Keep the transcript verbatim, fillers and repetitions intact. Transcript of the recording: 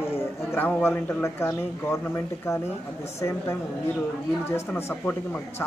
గ్రామ వాలంటీర్లకు కానీ, గవర్నమెంట్కి కానీ, at the same time వీరు వీళ్ళు చేస్తున్న సపోర్ట్కి మాకు చాలా.